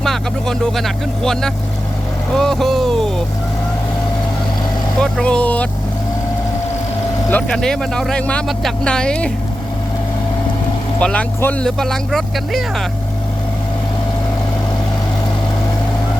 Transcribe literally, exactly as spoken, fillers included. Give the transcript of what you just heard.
มากครับทุกคนดูขนาดขึ้นควนนะ โอ้โห โคตรโหด รถคันนี้มันเอาแรงม้ามาจากไหน พลังคนหรือพลังรถกันเนี่ย